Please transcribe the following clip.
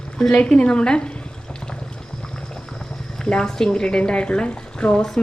ഇതിലേക്ക് ഇനി നമ്മുടെ ലാസ്റ്റ് ഇൻഗ്രീഡിയൻ്റ് ആയിട്ടുള്ള റോസ്.